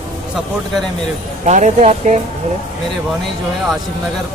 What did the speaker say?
Support करें मेरे। कहाँ रहते आपके? मेरे भवनी जो है आसिफ नगर।